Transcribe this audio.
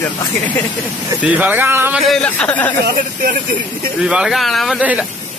ദീപാളെ കാണാൻ പറ്റില്ല, ദീപാളെ കാണാൻ പറ്റില്ല.